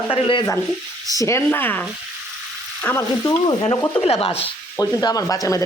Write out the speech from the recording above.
তাড়াতাড়ি লয়ে যান সে না। আমার কিন্তু হেন কতগুলা বাস, ওই কিন্তু আমার বাসার মধ্যে।